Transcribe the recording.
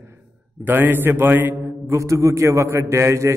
दाएं से बाएं गुफ्तगू के वक्त डैश डैश।